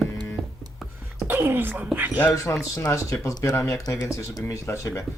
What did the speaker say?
Kurwa mać. Ja już mam 13, pozbieram jak najwięcej, żeby mieć dla ciebie.